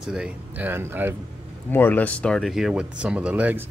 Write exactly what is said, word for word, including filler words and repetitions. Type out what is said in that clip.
Today, and I've more or less started here with some of the legs.